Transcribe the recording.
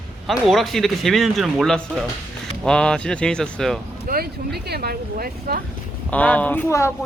한국 오락실 이렇게 재밌는 줄은 몰랐어요. 와, 진짜 재밌었어요. 너희 좀비 게임 말고 뭐 했어? 나 농구하고.